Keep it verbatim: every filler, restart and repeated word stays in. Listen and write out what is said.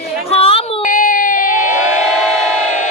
ขอหมู